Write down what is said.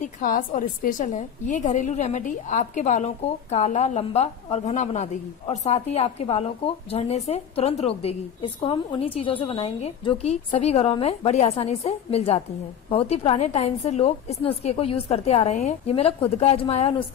ही खास और स्पेशल है। ये घरेलू रेमेडी आपके बालों को काला, लंबा और घना बना देगी और साथ ही आपके बालों को झड़ने से तुरंत रोक देगी। इसको हम उन्हीं चीजों से बनाएंगे जो कि सभी घरों में बड़ी आसानी से मिल जाती हैं। बहुत ही पुराने टाइम से लोग इस नुस्खे को यूज करते आ रहे हैं। ये मेरा खुद का आजमाया नुस्खा।